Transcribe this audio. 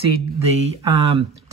Said the